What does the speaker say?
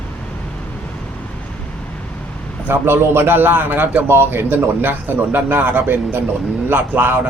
นะครับเราลงมาด้านล่างนะครับ จะมองเห็นถนนนะถนนด้านหน้าก็เป็นถนนลาดพร้าวนะ